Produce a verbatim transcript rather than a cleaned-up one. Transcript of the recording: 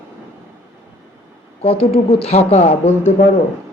কতটুকু থাকা বলতে পারো?